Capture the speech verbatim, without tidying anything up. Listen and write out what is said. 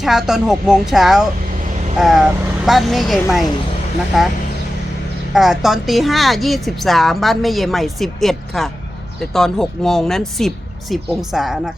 เช้าตอนหกโมงเช้า อ่าบ้านแม่ใหญ่ใหม่นะคะ อาตอนตีห้ายี่สิบสามบ้านแม่ใหญ่ใหม่สิบเอ็ดค่ะ แต่ตอนหกโมงนั้นสิบ สิบองศานะคะ